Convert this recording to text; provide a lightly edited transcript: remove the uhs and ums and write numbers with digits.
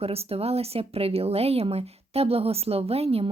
Користувалася привілеями та благословеннями.